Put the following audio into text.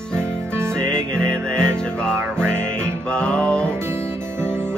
Singing in the edge of our rainbow.